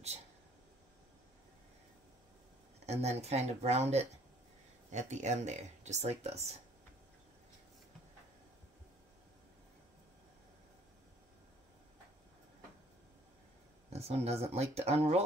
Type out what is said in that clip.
And then kind of round it at the end there, just like this. This one doesn't like to unroll.